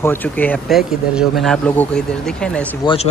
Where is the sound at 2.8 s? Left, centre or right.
Centre.